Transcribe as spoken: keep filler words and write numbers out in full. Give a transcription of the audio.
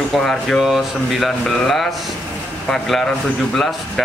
Sukoharjo sembilan belas, Pagelaran tujuh belas.